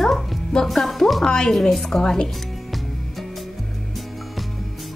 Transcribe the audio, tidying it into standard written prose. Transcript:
ఒక cup oil వేసుకోవాలి.